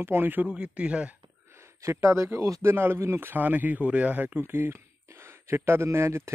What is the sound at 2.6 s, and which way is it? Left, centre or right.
Speech, right.